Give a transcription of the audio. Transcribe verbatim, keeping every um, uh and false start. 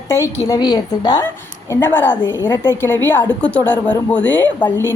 இரட்டை கிளவி எடுத்துக்கிட்டால் என்ன வராது? இரட்டை கிளவி அடுக்கு தொடர் வரும்போது வல்லினம்.